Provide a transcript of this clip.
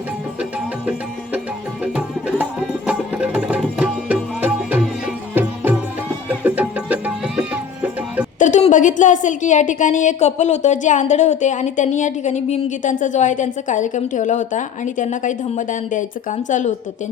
तर तुम्ही बघितलं असेल की या ठिकाणी एक कपल होतं जे आंधळे होते आणि त्यांनी या ठिकाणी भीमगीतांचा जो आहे त्यांचा कार्यक्रम ठेवला होता आणि त्यांना काही धम्मदान द्यायचं काम चालू होतं.